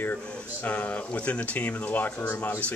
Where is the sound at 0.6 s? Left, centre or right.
Left.